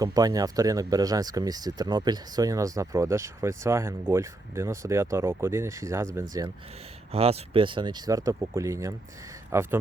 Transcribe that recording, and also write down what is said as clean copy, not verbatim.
Компанія «Авторинок Бережанська» в місті Тернопіль. Сьогодні у нас на продаж Volkswagen Golf 99 року, 1,6 газ бензин. Газ вписаний, четвертого покоління.